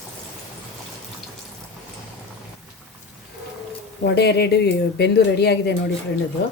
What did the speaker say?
Vada ready, ಬೆಂದು ರೆಡಿಯಾಗಿದೆ ನೋಡಿ ಫ್ರೆಂಡ್. ಅದು.